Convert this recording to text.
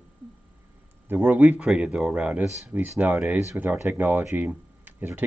The world we've created, though, around us, at least nowadays with our technology, is we're taking